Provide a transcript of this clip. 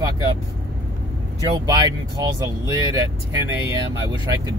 Fuck up. Joe Biden calls a lid at 10 a.m. I wish I could.